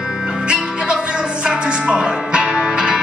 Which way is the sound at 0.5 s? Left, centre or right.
Centre.